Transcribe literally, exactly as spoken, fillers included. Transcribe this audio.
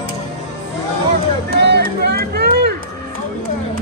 Day, baby!